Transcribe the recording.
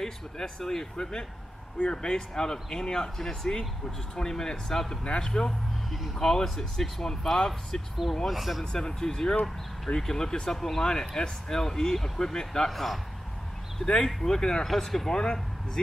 With SLE Equipment. We are based out of Antioch, Tennessee, which is 20 minutes south of Nashville. You can call us at 615-641-7720, or you can look us up online at sleequipment.com. Today, we're looking at our Husqvarna Z